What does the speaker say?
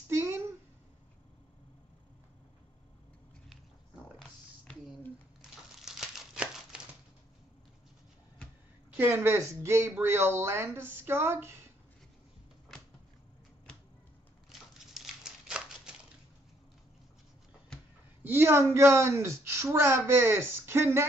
Steen. Alex Steen. Canvas, Gabriel Landeskog. Young Guns, Travis Konecny.